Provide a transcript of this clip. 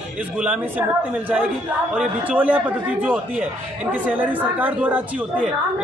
इस गुलामी से मुक्ति मिल जाएगी। और ये बिचौलिया पद्धति जो होती है, इनकी सैलरी सरकार द्वारा अच्छी होती है।